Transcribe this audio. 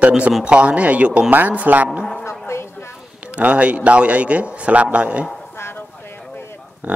តិនសំផស្សនេះអាយុប្រមាណស្លាប់ហ្នឹងហើយដោយអីគេស្លាប់ដោយអី?